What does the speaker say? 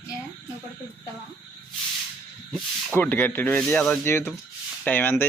ఏ, నువ్వు కూడా తుడుస్తావా? కొట్టు కట్టడం ఇది అదో జీవితం. టైం ఎంత?